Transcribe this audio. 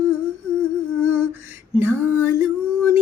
నాలోని.